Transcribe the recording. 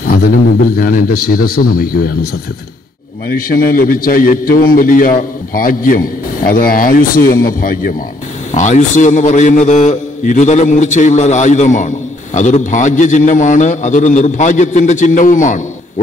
അതിനു മുമ്പിൽ ഞാൻ എന്റെ ശിരസ് നമിക്കുകയാണ് സത്യത്തിൽ. മനുഷ്യന് ലഭിച്ച ഏറ്റവും വലിയ ഭാഗ്യം അത് ആയുസ് എന്ന ഭാഗ്യമാണ്. ആയുസ് എന്ന് പറയുന്നത് ഇരുതല മൂർച്ചയുള്ള ഒരു ആയുധമാണ്. അതൊരു ഭാഗ്യചിഹ്നമാണ്, അതൊരു നിർഭാഗ്യത്തിന്റെ ചിഹ്നവുമാണ്.